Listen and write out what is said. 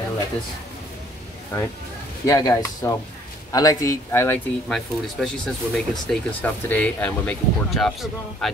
Lettuce. All right. Yeah, guys. So I like to eat my food, especially since we're making steak and stuff today, and we're making pork chops. I